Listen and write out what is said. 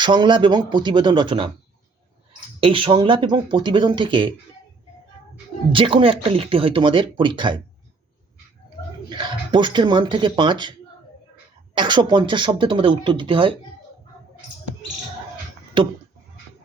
সংলাপ এবং প্রতিবেদন রচনা। এই সংলাপ এবং প্রতিবেদন থেকে যে কোনো একটা লিখতে হয় তোমাদের পরীক্ষায়। পোস্টের মান থেকে 5, 150 শব্দে তোমাদের উত্তর দিতে হয়। তো।